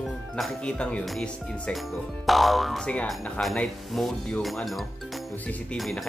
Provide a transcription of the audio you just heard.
Nakikitang yun is insekto. Kasi nga, naka-night mode yung CCTV, naka